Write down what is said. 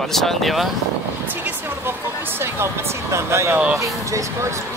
揾商店啊。 Hello。